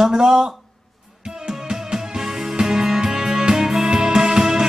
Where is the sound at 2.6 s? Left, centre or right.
Centre.